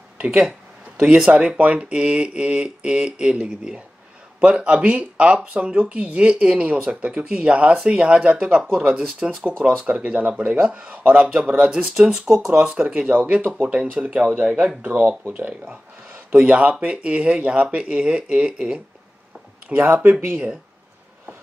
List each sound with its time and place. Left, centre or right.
0.4 s speech: centre
4.4 s speech: centre
8.5 s speech: centre
13.1 s speech: right
19.7 s speech: right